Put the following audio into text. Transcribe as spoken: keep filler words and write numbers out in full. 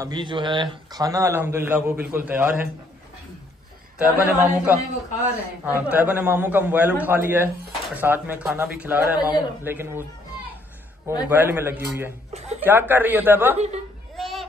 अभी जो है खाना अल्हम्दुलिल्लाह वो बिल्कुल तैयार है। तैबा ने मामू का वो खा रहे हैं। हाँ, तैबा ने मामू का मोबाइल उठा लिया है और साथ में खाना भी खिला रहा है मामू, लेकिन वो वो मोबाइल में लगी हुई है। क्या कर रही हो तैबा?